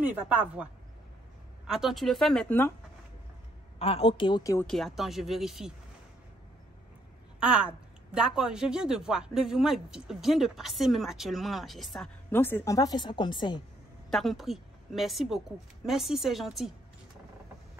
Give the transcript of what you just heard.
Il ne va pas avoir. Attends, tu le fais maintenant? Ah, ok. Attends, je vérifie. Ah, d'accord, je viens de voir. Le virement vient de passer même actuellement. J'ai ça. Donc, on va faire ça comme ça. T'as compris? Merci beaucoup. Merci, c'est gentil.